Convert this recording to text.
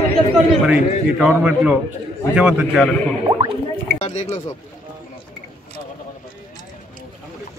మరి ఈ టోర్నమెంట్లో విజయవంతం చేయాలని కోరుకుంటున్నాను.